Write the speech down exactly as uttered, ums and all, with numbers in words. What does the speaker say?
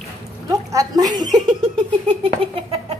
Look at my...